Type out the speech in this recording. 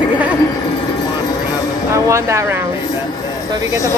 Again. I won that round. So if you get the